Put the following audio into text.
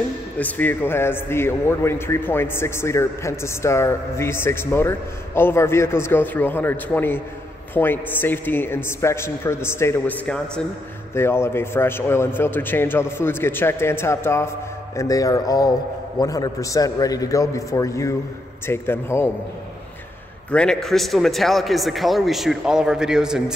This vehicle has the award-winning 3.6 liter Pentastar V6 motor. All of our vehicles go through 120-point safety inspection per the state of Wisconsin. They all have a fresh oil and filter change. All the fluids get checked and topped off, and they are all 100% ready to go before you take them home. Granite Crystal Metallic is the color. We shoot all of our videos in